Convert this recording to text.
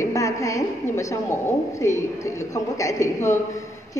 3 tháng, nhưng mà sau mổ thì thị lực không có cải thiện hơn. Khi